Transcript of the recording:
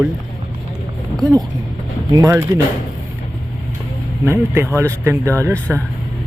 Gano'n? Ang mahal din ah. Na ito, halos $10 ah.